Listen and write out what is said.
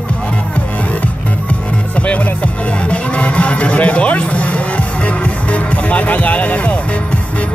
Sabay mo lang sa Red Horse. Pangmatagalan na to.